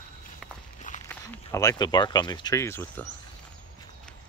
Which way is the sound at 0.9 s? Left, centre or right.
Left.